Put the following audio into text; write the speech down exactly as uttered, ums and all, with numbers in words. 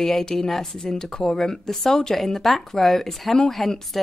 V A D nurses in Dacorum. The soldier in the back row is Hemel Hempstead.